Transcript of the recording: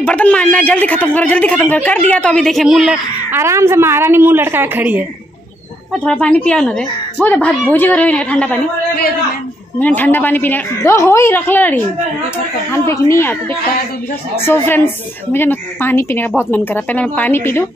बर्तन मांजना, जल्दी खत्म करो, जल्दी खत्म करो, कर दिया। तो अभी देखिए मुँह आराम से महारानी मुँह लटका के खड़ी है। और थोड़ा पानी पिया ना रे, वो तो भोजी घर ना ठंडा पानी, मैंने ठंडा पानी पीने दो हो ही रख रही, हम देख नहीं आते देखता। सो फ्रेंड्स मुझे ना पानी पीने का बहुत मन कर रहा है, पहले मैं पानी पी लूँ।